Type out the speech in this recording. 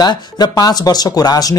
र 5 वर्षको राजनीति।